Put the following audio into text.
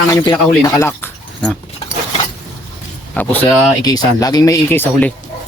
Yung pinakahuli, nakalock. Na. Tapos sa ikisan, laging may ikis sa huli.